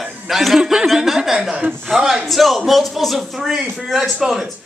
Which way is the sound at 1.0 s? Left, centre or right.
Centre.